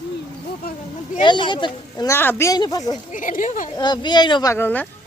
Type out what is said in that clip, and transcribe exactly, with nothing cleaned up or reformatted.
এর লিগে তো না, বিয়াই না পাগল, বিয়াই না পাগল না।